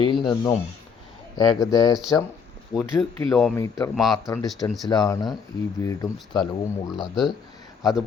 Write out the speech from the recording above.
നിന്നും ഏകദേശം 1 കിലോമീറ്റർ മാത്രം ഡിസ്റ്റൻസിലാണ് ഈ വീടും സ്ഥലവും ഉള്ളത്. അത്.